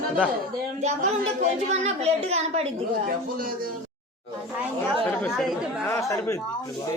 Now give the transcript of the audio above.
దెబ్బలుంటే కొంచెమన్నా బ్లడ్ కనపడిద్దిగా. సరిపోయింది, సరిపోయింది.